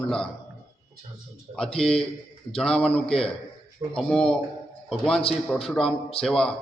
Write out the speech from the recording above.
આથી જણાવવાનું કે અમો ભગવાન શ્રી પરશુરામ સેવા.